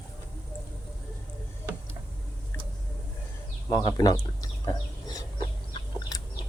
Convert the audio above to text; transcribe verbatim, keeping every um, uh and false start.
มองครับพี่น้อง